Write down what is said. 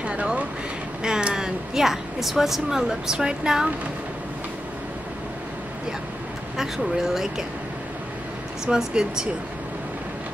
Petal, and yeah, it's what's in my lips right now. Yeah, I actually really like it. It smells good too.